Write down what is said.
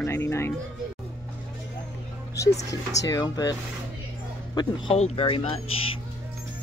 $4.99. She's cute too, but wouldn't hold very much.